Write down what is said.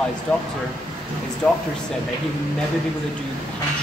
His doctor said that he would never be able to do the punch.